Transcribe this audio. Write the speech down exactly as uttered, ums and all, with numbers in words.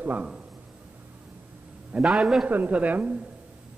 Islam. And I listened to them.